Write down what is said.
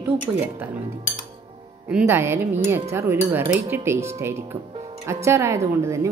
ഉപ്പ് ചേർത്താൽ മതി. എന്തായാലും ഈ അച്ചാർ ഒരു വെറൈറ്റി ടേസ്റ്റ് ആയിരിക്കും. അച്ചാറായതുകൊണ്ട് തന്നെ.